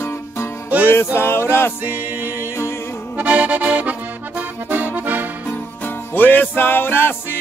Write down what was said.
Pues ahora sí. Pues ahora sí.